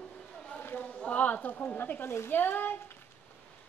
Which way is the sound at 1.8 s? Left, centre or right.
Left.